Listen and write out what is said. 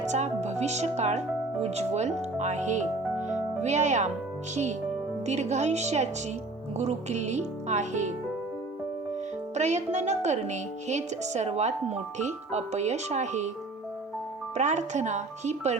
भविष्यकाळ उज्ज्वल आहे. व्यायाम ही दीर्घायुष्याची गुरुकिल्ली आहे. प्रयत्न न करणे हेच सर्वात मोठे अपयश आहे. प्रार्थना ही.